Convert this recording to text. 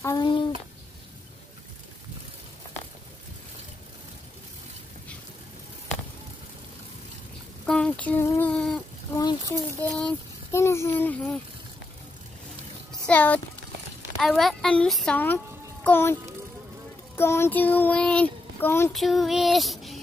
Avenue. Going to me, going to dance, gonna. So I wrote a new song, going to win, going to risk.